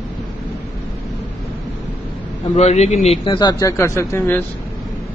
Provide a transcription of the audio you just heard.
Embroidery की neatness आप check कर सकते हैं व्यूअर्स।